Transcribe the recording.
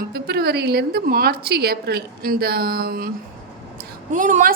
பிப்ரவரியிலேருந்து March, April இந்த 3 மாதம்.